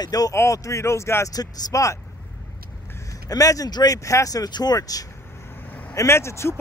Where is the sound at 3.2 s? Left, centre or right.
Left.